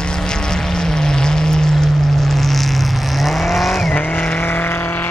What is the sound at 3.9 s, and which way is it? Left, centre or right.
Vehicle, left.